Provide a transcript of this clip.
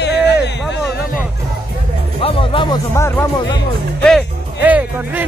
Vamos, vamos. Vamos, vamos, Omar, vamos, vamos. Con ritmo.